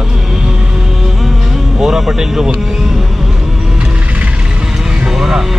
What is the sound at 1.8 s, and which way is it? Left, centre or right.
Speech, centre.